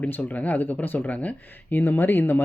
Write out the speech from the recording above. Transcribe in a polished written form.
அப்படின்னு சொல்கிறாங்க. அதுக்கப்புறம் சொல்கிறாங்க, இந்த மாதிரி.